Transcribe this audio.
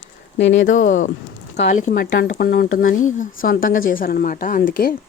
నేనేదో కాలికి మట్టి అంటకుండా ఉంటుందని సొంతంగా చేశానమాట. అందుకే.